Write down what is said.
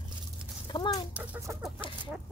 Come on.